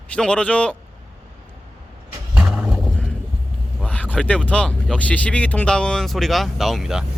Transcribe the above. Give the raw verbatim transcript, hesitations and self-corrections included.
시동 걸어줘. 와, 걸 때부터 역시 십이 기통다운 소리가 나옵니다.